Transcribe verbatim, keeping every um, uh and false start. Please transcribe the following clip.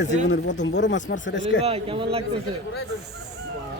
জীবনের প্রথম বড় মাছ মারছে আজকে। কেমন লাগতেছে?